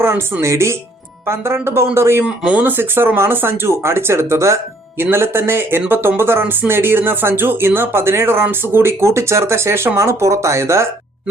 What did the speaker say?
Runs നേടി. 12 ബൗണ്ടറിയും 3 സിക്സറുമാണ് സഞ്ജു അടിച്ചെടുത്തത്. ഇന്നലെ തന്നെ 89 റൺസ് നേടിയിരുന്ന സഞ്ജു ഇന്ന് 17 റൺസ് കൂടി കൂട്ടിച്ചേർത്ത ശേഷമാണ് പുറത്തായത്.